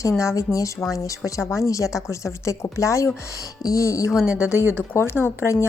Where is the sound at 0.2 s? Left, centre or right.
Left.